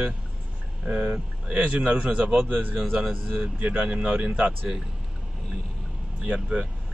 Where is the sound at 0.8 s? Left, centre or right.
Right.